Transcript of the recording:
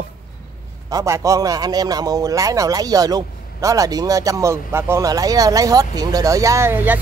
Đó bà con nè, anh em nào mà lái nào lấy dời luôn. Đó là điện 110, bà con nào lấy hết điện để đỡ giá.